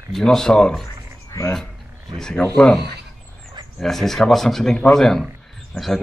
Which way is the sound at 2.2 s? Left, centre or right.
Centre.